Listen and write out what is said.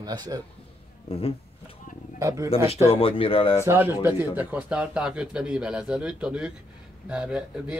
Ebből Nem is tudom, hogy mire lehet szárnyas betétek használták 50 évvel ezelőtt a nők, mert.